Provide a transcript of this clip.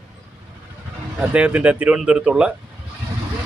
അദ്ദേഹത്തിന്റെ തിരുവനന്തപുരത്തുള്ള.